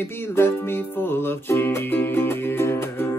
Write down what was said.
Left me full of cheer.